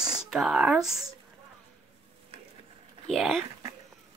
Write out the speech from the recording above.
Stars. Yeah.